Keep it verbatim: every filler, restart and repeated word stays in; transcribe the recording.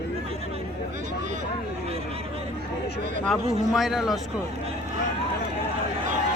Abu Humaira Laskar.